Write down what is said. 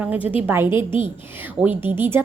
সঙ্গে যদি বাইরে দিই, ওই দিদি যা।